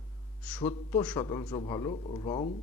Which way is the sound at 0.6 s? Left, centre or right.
Centre.